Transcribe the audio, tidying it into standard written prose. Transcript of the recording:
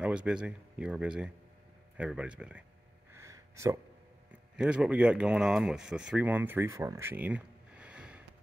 I was busy, you were busy, everybody's busy. So here's what we got going on with the 3134 machine.